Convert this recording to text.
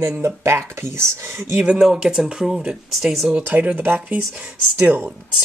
Then the back piece. Even though it gets improved, it stays a little tighter, the back piece. Still, it's